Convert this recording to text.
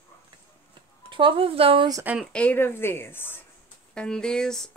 12 of those and 8 of these. And these